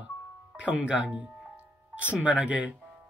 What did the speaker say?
평강이 충만하게.